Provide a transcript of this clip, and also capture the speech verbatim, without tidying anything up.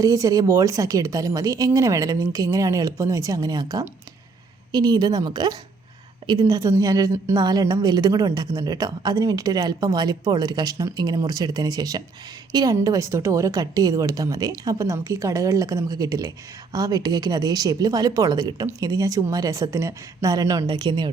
ചെറിയ ചെറിയ ബോൾസ് ആക്കി എടുത്താലും മതി. എങ്ങനെ വേണമെങ്കിലും നിങ്ങൾക്ക് എങ്ങനെയാണ് എളുപ്പമെന്ന് വെച്ചാൽ അങ്ങനെ ആക്കാം. ഇനി ഇത് നമുക്ക് ഇതിന്റെ അകത്തുനിന്ന് ഞാനൊരു നാലെണ്ണം വലുതും കൂടെ ഉണ്ടാക്കുന്നുണ്ട് കേട്ടോ. അതിന് വേണ്ടിയിട്ട് ഒരു അല്പം വലിപ്പമുള്ളൊരു കഷ്ണം ഇങ്ങനെ മുറിച്ചെടുത്തതിന് ശേഷം ഈ രണ്ട് വശത്തോട്ട് ഓരോ കട്ട് ചെയ്ത് കൊടുത്താൽ മതി. അപ്പം നമുക്ക് ഈ കടകളിലൊക്കെ നമുക്ക് കിട്ടില്ലേ ആ വെട്ടുകേക്കിന് അതേ ഷേപ്പിൽ വലിപ്പമുള്ളത് കിട്ടും. ഇത് ഞാൻ ചുമ്മാ രസത്തിന് നാലെണ്ണം ഉണ്ടാക്കിയെന്നേ ഉള്ളൂ.